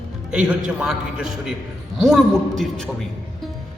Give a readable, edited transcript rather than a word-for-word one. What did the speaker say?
এই হচ্ছে মা কিরীটেশ্বরীর মূল মূর্তির ছবি।